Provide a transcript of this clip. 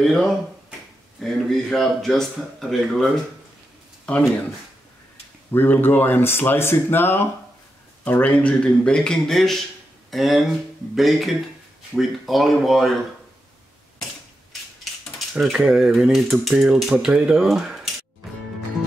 And we have just a regular onion. We will go and slice it now, arrange it in baking dish, and bake it with olive oil. Okay, we need to peel potato.